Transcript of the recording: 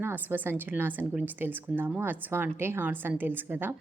అశ్వ సంచలనాసన గురించి తెలుసుకుందాము. అశ్వ అంటే హార్స్ అని తెలుసు కదా.